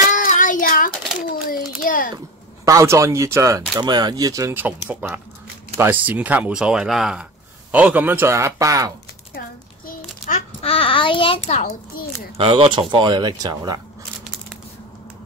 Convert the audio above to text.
哎呀，會啊！包裝呢張，咁啊呢張重複啦，但係閃卡冇所謂啦。好，咁樣最後一包，啊啊！我一走先啊！係嗰個重複我哋拎走啦。